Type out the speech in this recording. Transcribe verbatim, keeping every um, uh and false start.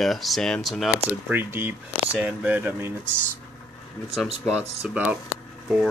Uh, sand, so now it's a pretty deep sand bed. I mean, it's in some spots it's about four.